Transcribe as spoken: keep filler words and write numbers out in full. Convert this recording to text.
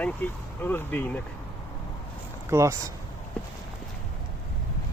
Маленький розбійник. Клас.